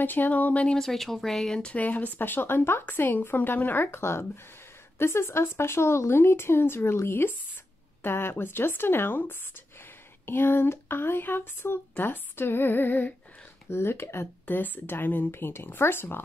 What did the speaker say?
My channel. My name is Rachel Ray, and today I have a special unboxing from Diamond Art Club. This is a special Looney Tunes release that was just announced, and I have Sylvester. Look at this diamond painting. First of all,